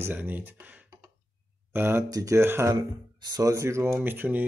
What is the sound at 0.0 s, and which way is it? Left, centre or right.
Speech, right.